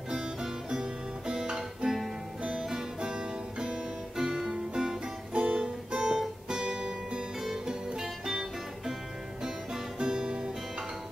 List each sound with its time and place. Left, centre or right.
0.1 s music: centre
7.4 s music: centre
9.9 s music: right